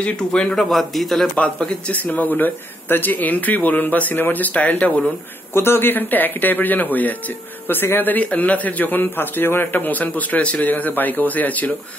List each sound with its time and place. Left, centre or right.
0.0 s a man's voice: centre
0.7 s a man's voice: centre
1.3 s speech: left
5.5 s speech: left